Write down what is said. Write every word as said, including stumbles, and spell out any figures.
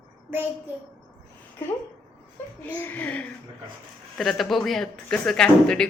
काय? तर आता बघूयात कसं काय होतं.